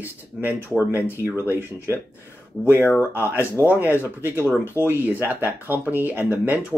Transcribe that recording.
Mentor-mentee relationship, where as long as a particular employee is at that company and the mentor